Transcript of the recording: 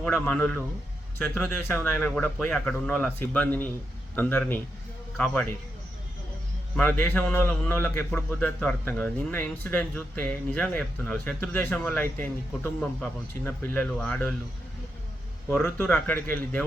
కూడా మనోళ్ళు శత్రు దేశంలో అయినా కూడా పోయి అక్కడ ఉన్న వాళ్ళ సిబ్బందిని అందరినీ కాపాడారు. మన దేశం ఉన్న వాళ్ళకి ఎప్పుడు బుద్ధత్వం అర్థం కాదు. నిన్న ఇన్సిడెంట్ చూస్తే నిజంగా చెప్తున్నారు, శత్రు దేశం వల్ల అయితే నీ కుటుంబం పాపం చిన్న పిల్లలు ఆడోళ్ళు ఒర్రుతూరు అక్కడికి వెళ్ళి. దేవుడు.